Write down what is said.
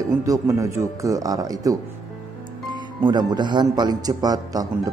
Untuk menuju ke arah itu. Mudah-mudahan paling cepat tahun depan.